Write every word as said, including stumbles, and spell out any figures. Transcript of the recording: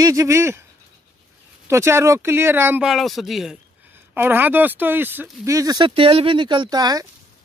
बीज भी त्वचा रोग के लिए रामबाण औषधि है। और हाँ दोस्तों, इस बीज से तेल भी निकलता है।